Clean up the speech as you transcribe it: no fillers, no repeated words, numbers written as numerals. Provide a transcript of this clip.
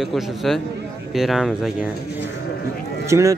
Qo'shilsa beramiz ekan. 2 million.